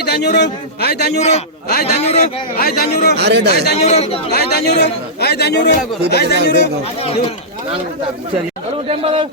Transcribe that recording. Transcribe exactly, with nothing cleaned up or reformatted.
ஆயிரத்தி அஞ்சூறு, ஆயிரத்தி அஞ்சூறு, ஆயிரத்தி அஞ்சூறு, ஆயிரத்தி அஞ்சூறு, ஆயிரத்தி அஞ்சூறு, ஆயிரத்தி அஞ்சூறு, ஆயிரத்தி அஞ்சூறு, ஆயிரத்தி அஞ்சூறு. எழுநூற்றி ஐம்பது.